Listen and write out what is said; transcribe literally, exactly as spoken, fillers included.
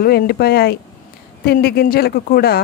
ఎండిపోయాయి. తిండి గింజలకు కూడా.